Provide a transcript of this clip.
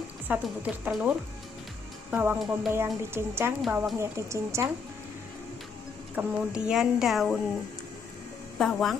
1 butir telur, bawang bombay yang dicincang, bawang yang dicincang, kemudian daun bawang.